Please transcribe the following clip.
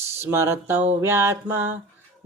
स्मर्तव्यात्मा.